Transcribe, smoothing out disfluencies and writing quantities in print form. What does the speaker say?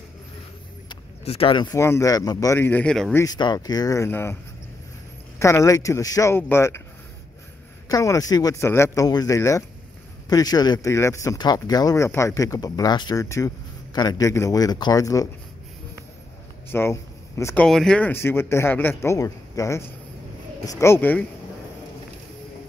Just got informed that my buddy, they hit a restock here, and kind of late to the show, but kind of want to see what's the leftovers they left. Pretty sure that if they left some top gallery, I'll probably pick up a blaster or two. Kind of digging the way the cards look. So let's go in here and see what they have left over, guys. Let's go, baby.